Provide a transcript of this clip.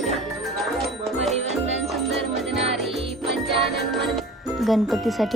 परिवंदन सुंदर मदनारी पंचानन मन. गणपतीसाठी.